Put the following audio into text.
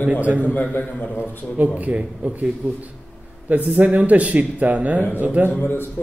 Genau, da können wir gleich nochmal drauf zurückkommen. Okay, gut. Das ist ein Unterschied da, ne? Ja, oder? Sollen wir das kurz?